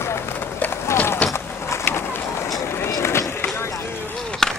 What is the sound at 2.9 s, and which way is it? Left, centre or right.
Skateboard, left.